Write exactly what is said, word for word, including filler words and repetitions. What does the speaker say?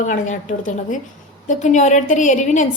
ഞാൻ ഇട്ട് കൊടുത്തത്. ഇതൊക്കെ ഇനി ഓരോരുത്തർ എരിവിനനുസരിച്ച്.